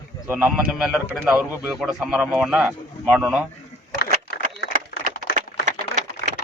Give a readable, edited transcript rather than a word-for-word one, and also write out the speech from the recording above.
So ನಮ್ಮ ನಿಮ್ಮೆಲ್ಲರ ಕಡೆಯಿಂದ ಅವ್ರಿಗೂ ಬೀಳ್ಕೊಡೋ ಸಮಾರಂಭವನ್ನ ಮಾಡೋಣ.